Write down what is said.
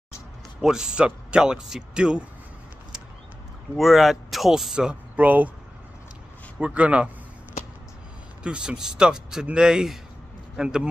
What is up, Galaxy Dude? We're at Tulsa, bro. We're gonna do some stuff today and